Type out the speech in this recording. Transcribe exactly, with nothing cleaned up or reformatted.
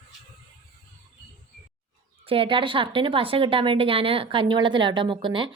ചേട്ടായുടെ ഷർട്ടിന് പശ കിട്ടാൻ വേണ്ടി ഞാൻ കഞ്ഞിവെള്ളത്തിലാണ് കേട്ടോ മുക്കുന്നത്.